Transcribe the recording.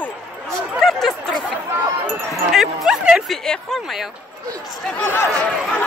Catastrophique. Ay, pousse leen fii, xool ma yow.